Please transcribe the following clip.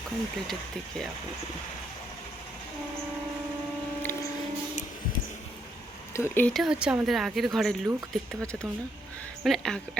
কমপ্লিটের দিকে এখন। তো এইটা হচ্ছে আমাদের আগের ঘরের লুক, দেখতে পাচ্ছ তোমরা, মানে।